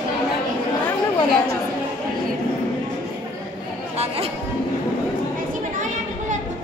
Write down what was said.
Ma'am ने बोला। आ गए।